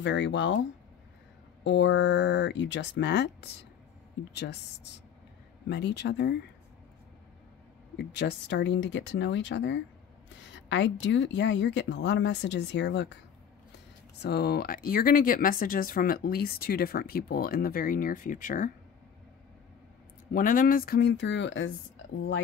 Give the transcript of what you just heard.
Very well, or you just met each other. You're just starting to get to know each other. Yeah, you're getting a lot of messages here. Look. So you're going to get messages from at least two different people in the very near future. One of them is coming through as light.